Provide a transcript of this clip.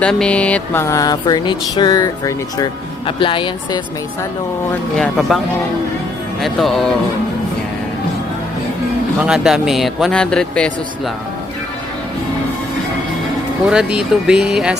Damit, mga furniture, appliances, may salon, yan, pabango. Ito, oh. Yan. Mga damit, 100 pesos lang. Mura dito, be. As